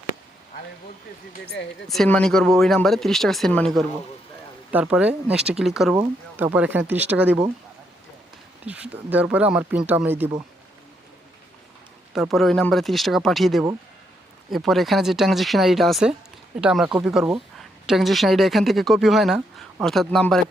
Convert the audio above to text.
Send money করব, ওই নাম্বারে 30 টাকা সেন্ড মানি করব। তারপরে নেক্সটে ক্লিক করব। তারপর এখানে 30 টাকা দিব। দেওয়ার পরে আমার পিনটা আমি দিব। তারপরে ওই নাম্বারে 30 টাকা পাঠিয়ে দেবো। এরপর এখানে যে ট্রানজ্যাকশন আইডিটা আছে, এটা আমরা কপি করব। ট্রানজ্যাকশন আইডি এখান থেকে কপি হয় না, অর্থাৎ নাম্বার।